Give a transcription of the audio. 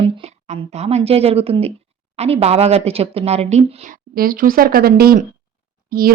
అంతా మంచిగా జరుగుతుంది అని బాబాగారితో చెప్తున్నారండి. చూశారు కదండి. ఈ.